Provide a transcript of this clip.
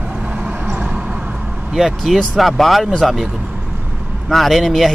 E aqui esse trabalho, meus amigos, na Arena MR.